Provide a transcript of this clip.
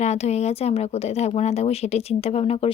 রাত হয়ে গেছে, আমরা কোথায় থাকবো না থাকবো সেটাই চিন্তা ভাবনা করছি।